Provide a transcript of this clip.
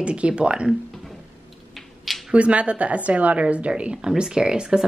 To keep one. Who's mad that the Estée Lauder is dirty? I'm just curious because